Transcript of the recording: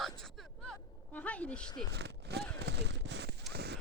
Aha ilişdi. Qoy elə götür.